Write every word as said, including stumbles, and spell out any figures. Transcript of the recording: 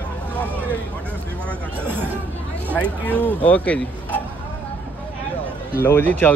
Thank you. Okay جی۔ لو جی، چل۔